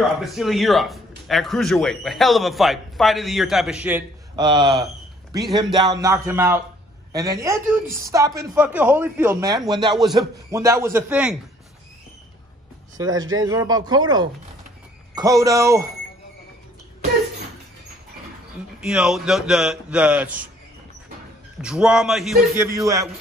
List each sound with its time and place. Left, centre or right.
0.2 s speech: centre
4.4 s speech: centre
12.9 s speech: centre
18.8 s speech: centre
21.5 s speech: centre
22.7 s speech: centre